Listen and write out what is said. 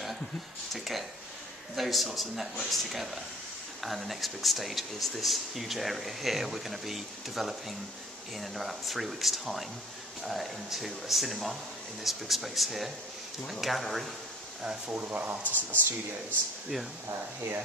To get those sorts of networks together. And the next big stage is this huge area here. We're going to be developing in about 3 weeks' time into a cinema in this big space here, a gallery for all of our artists at the studios here.